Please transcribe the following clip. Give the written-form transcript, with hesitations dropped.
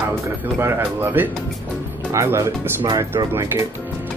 I was gonna feel about it. I love it. I love it. This is my throw blanket.